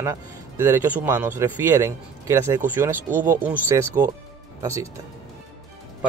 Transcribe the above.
De Derechos Humanos refieren que las ejecuciones hubo un sesgo racista.